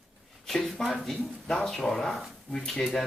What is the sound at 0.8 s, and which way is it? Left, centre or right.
Speech, centre.